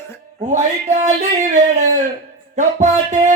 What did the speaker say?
वाईट आली वेळ, कपाटे।